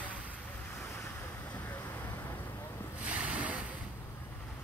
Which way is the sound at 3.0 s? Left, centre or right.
Right.